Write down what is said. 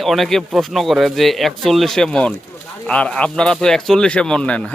অনেকে প্রশ্ন করে যে 41-এ মন, আর আপনারা তো 41-এ মন নেন।